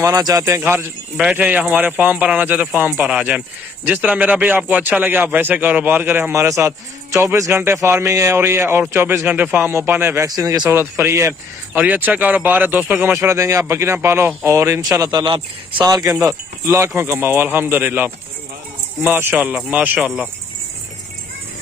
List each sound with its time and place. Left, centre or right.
0.1 s a man's voice: right
0.7 s a man's voice: right
1.3 s speech: right
6.3 s a man's voice: right
9.3 s a man's voice: right
10.2 s speech: right
10.7 s a man's voice: right
11.7 s a man's voice: right
14.4 s speech: right
15.8 s speech: right
16.6 s a man's voice: right
19.5 s speech: right